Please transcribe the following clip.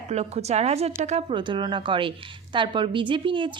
1,04,000 টাকা প্রতারণা করে। তারপর বিজেপি নেত্রী।